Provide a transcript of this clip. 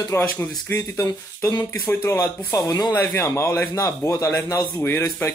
Trollagem com os inscritos, então todo mundo que foi trollado, por favor, não levem a mal, levem na boa, tá? Levem na zoeira. Eu espero